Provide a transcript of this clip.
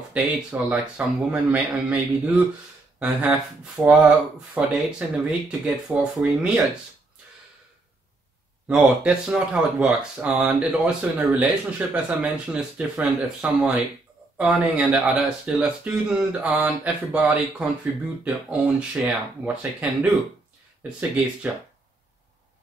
Dates, or like some women maybe do, have four dates in a week to get 4 free meals. No, that's not how it works. And it also in a relationship, as I mentioned, is different if someone earning and the other is still a student, and everybody contribute their own share, what they can do. It's a gesture.